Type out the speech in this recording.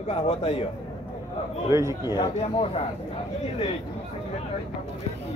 Garrota aí, ó. 3.500. Bem amojado. E de leite.